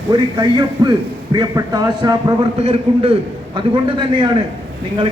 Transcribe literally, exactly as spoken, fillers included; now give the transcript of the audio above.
ഒരു കയ്യൊപ്പ് പ്രിയപ്പെട്ട ആശാപ്രവർത്തകർക്കുണ്ട്. അതുകൊണ്ട് തന്നെയാണ് നിങ്ങൾ.